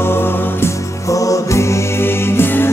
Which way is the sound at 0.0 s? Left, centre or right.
Left.